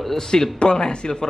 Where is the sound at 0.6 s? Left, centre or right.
Left.